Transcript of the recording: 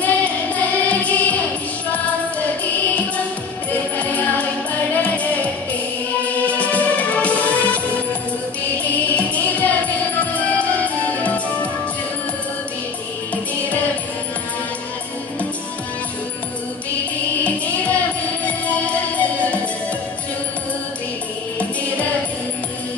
നൽകിയ വിശ്വാസദീപം കൃപയായി പടരട്ടെ. ജൂബിലി നിറവിൽ, ജൂബിലി നിറവിൽ, ജൂബിലി നിറവിൽ, ജൂബിലി നിറവിൽ.